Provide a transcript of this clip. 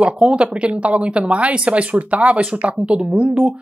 A conta porque ele não estava aguentando mais, você vai surtar com todo mundo.